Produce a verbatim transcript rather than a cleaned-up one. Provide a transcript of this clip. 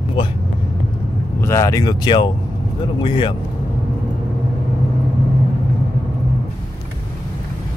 Ui, cụ già đi ngược chiều rất là nguy hiểm.